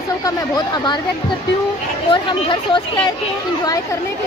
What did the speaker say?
का मैं बहुत आभार व्यक्त करती हूँ। और हम घर सोच के आए थे इंजॉय करने के।